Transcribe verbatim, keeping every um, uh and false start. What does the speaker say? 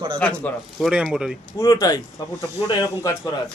কাজ করা। পুরোটাই এমব্রয়ডারি। পুরোটাই কাপড়টা পুরোটাই এরকম কাজ করা আছে।